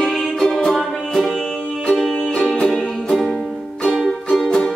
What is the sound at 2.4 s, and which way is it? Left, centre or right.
Music, centre.